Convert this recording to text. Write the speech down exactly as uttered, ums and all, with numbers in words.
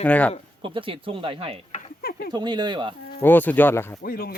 อะไรครับ ผมจะฉีดทุ่งใดให้ ทุ่งนี้เลยวะ โอ้สุดยอดแล้วครับ อุ้ยลง